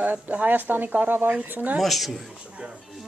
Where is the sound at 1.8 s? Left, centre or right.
Centre.